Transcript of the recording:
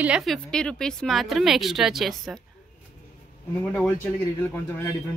ఇలా 50 రూపీస్ మాత్రం ఎక్స్ట్రా చేస్తారు. ఎందుకంటే హోల్సేల్కి రీటైల్ కొంచెం అయినా డిఫరెంట్.